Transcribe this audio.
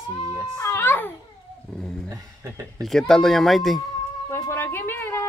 Sí es. ¿Y qué tal, doña Maite? Pues por aquí, mira, gracias.